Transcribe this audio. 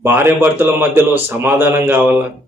భార్యాభర్తల మధ్యలో సమాధానం కావాలా.